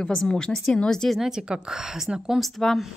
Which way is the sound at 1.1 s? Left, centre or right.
Centre.